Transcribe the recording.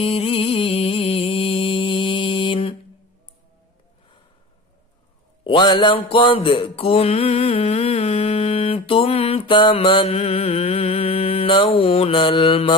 ولقد كنتم تمنون الموت.